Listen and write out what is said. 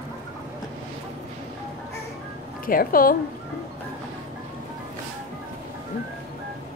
Careful.